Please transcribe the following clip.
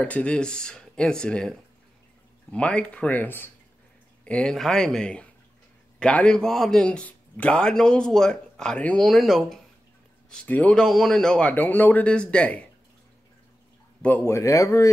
To this incident, Mike Prince and Jaime got involved in God knows what. I didn't want to know. Still don't want to know. I don't know to this day. But whatever